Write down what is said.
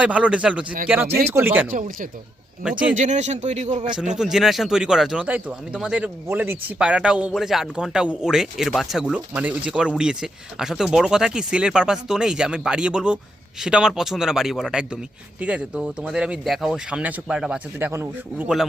ভালো রেজাল্ট হচ্ছে, কেন চেঞ্জ করলি কেন? বাচ্চা উড়ছে তো, মানে নতুন জেনারেশন তৈরি করবো। আচ্ছা, নতুন জেনারেশন তৈরি করার জন্য, তাই তো? আমি তোমাদের বলে দিচ্ছি, পায়রাটা ও বলেছে 8 ঘন্টা ওড়ে এর বাচ্চাগুলো, মানে ওই যে কবার উড়িয়েছে। আর সবথেকে বড় কথা কি, সেলের পারপাস তো নেই যে আমি বাড়িয়ে বলবো, সেটা আমার পছন্দ না বাড়িয়ে বলাটা একদমই, ঠিক আছে? তো তোমাদের আমি দেখাবো, সামনে আসুক পায়রাটা, বাচ্চাদের দেখানো শুরু করলাম।